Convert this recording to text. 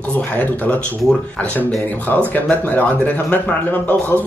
حياته 3 شهور علشان يعني خلاص كان مات، لو عندنا كان مات مع اللبن بقى وخلاص.